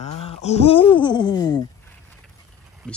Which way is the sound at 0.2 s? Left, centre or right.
Centre.